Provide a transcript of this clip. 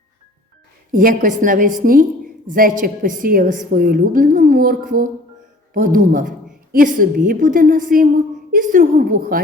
Якось навесні зайчик посіяв свою улюблену моркву. Подумав, і собі буде на зиму, і з другом.